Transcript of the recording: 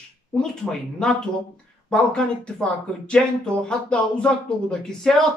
Unutmayın, NATO, Balkan İttifakı, CENTO, hatta Uzak Doğu'daki SEATO.